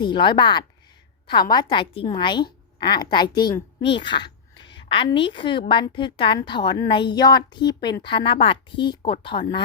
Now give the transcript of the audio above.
400 บาท ถามว่าจ่ายจริงไหม จ่ายจริงนี่ค่ะ อันนี้คือบันทึกการถอนในยอดที่เป็นธนบัตรที่กดถอนมา